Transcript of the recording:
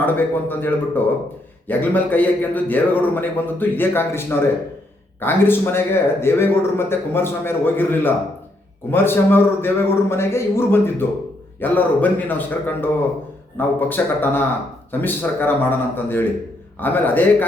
ಮಾಡಬೇಕು ಅಂತಂದು ಹೇಳ್ಬಿಟ್ಟು ಹೆಗ್ಲ ಮೇಲೆ ಕೈ ಹಾಕ್ಕೊಂಡು ದೇವೇಗೌಡರ ಮನೆಗೆ ಬಂದದ್ದು ಇದೇ ಕಾಂಗ್ರೆಸ್ನವರೇ. ಕಾಂಗ್ರೆಸ್ ಮನೆಗೆ ದೇವೇಗೌಡರು ಮತ್ತು ಕುಮಾರಸ್ವಾಮಿ ಅವರು ಹೋಗಿರಲಿಲ್ಲ. ಕುಮಾರಸ್ವಾಮಿ ಅವರು ದೇವೇಗೌಡರ ಮನೆಗೆ ಇವರು ಬಂದಿದ್ದು. ಎಲ್ಲರೂ ಬನ್ನಿ, ನಾವು ಸೇರ್ಕೊಂಡು ನಾವು ಪಕ್ಷ ಕಟ್ಟೋಣ, ಸಮ್ಮಿಶ್ರ ಸರ್ಕಾರ ಮಾಡೋಣ ಅಂತಂದು ಹೇಳಿ. ಆಮೇಲೆ ಅದೇ.